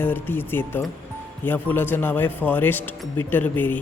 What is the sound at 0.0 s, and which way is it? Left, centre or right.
Speech, centre.